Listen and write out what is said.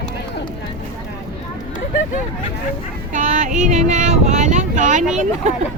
Kainan na, walang kanin.